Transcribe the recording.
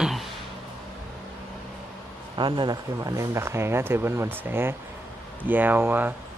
Đó, nên là khi mà anh em đặt hàng á, thì bên mình sẽ giao.